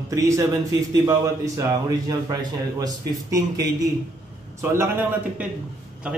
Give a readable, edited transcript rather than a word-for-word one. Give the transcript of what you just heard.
3,750 bawat isa. Ang original price niya was 15 KD. So, ang laki lang natipid. Laki.